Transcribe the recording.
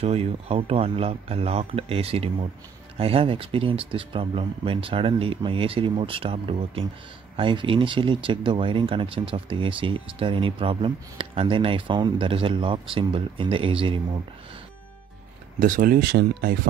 Show you how to unlock a locked AC remote. I have experienced this problem when suddenly my AC remote stopped working. I've initially checked the wiring connections of the AC, is there any problem? And then I found there is a lock symbol in the AC remote. The solution I